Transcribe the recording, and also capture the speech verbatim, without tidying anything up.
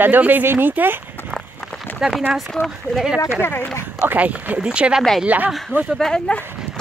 Da dove venite? Da Binasco, lei la Chiarella. Ok, diceva bella. No, molto bella.